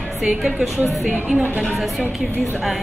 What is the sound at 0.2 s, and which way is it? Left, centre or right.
Speech, centre.